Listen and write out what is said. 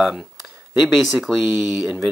They basically